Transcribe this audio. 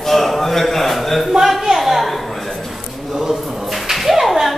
啊，那看，没盖了。盖了。